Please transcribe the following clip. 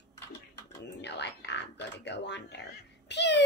You know what? I'm going to go on there. Pew!